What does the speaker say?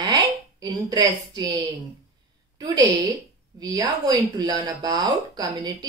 And interesting. Today we are going to learn about community.